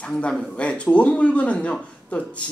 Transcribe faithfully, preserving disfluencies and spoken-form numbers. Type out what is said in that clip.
상담해요. 왜? 좋은 물건은요, 또.